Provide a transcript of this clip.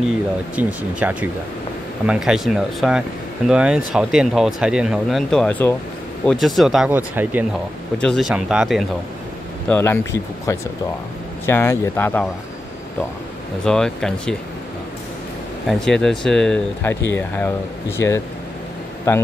利的进行下去的，还蛮开心的。虽然很多人炒电头、拆电头，但对我来说，我就是有搭过拆电头，我就是想搭电头的蓝皮肤快车，对吧？现在也搭到了，对吧？有时候感谢啊，感谢这次台铁还有一些单。